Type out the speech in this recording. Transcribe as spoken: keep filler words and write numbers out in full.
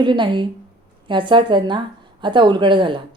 नाही याचा त्यांना आता उलगडा झाला.